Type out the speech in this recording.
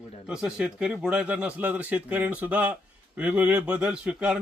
तसं शेतकरी बुडायचा नसला तर शेतकऱ्यांनी सुद्धा वेगवेगळे बदल स्वीकार.